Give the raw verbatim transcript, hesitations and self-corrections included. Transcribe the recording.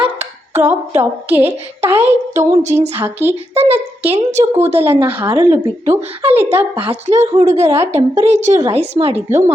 Crop ಟಾಪ್ಗೆ tight tone jeans ಹಾಕಿ ತನ್ನ ಕೆಂಚು ಕೂದಲನ್ನು ಹಾರಲು ಬಿಟ್ಟು ಅಲ್ಲಿದ್ದ ಬ್ಯಾಚುಲರ್ ಹುಡುಗರ ಟೆಂಪರೇಚರ್ ರೈಸ್ ಮಾಡಿದ್ಲು.